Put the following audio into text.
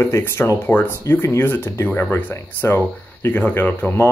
With the external ports, you can use it to do everything. So you can hook it up to a